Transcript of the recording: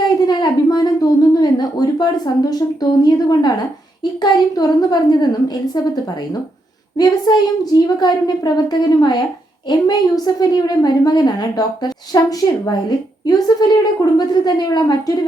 ആയതിനാൽ അഭിമാനം തോന്നുന്നുവെന്ന് ഒരുപാട് സന്തോഷം തോന്നിയതുകൊണ്ടാണ് ഇക്കാര്യം തുറന്നു പറഞ്ഞതെന്നും എലിസബത്ത് പറയുന്നു. വ്യവസായിയും ജീവകാരുണ്യ പ്രവർത്തകനുമായ MA യൂസഫ് അലിയുടെ മരുമകനാണ് ഡോക്ടർ ഷംഷീർ വയലിൽ. യൂസഫ് അലിയുടെ കുടുംബത്തിൽ തന്നെയുള്ള മറ്റൊരു